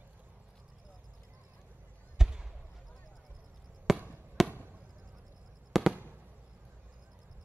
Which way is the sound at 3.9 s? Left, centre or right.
Centre.